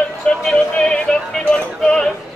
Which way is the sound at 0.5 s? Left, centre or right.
Centre.